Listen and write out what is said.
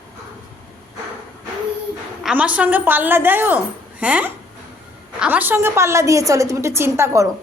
আমার সঙ্গে পাল্লা দেয় ও? হ্যাঁ, আমার সঙ্গে পাল্লা দিয়ে চলে, তুমি একটু চিন্তা করো।